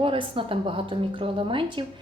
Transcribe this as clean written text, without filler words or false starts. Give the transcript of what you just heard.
Корисно, там багато мікроелементів.